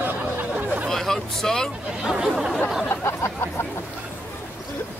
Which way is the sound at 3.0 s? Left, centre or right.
Left.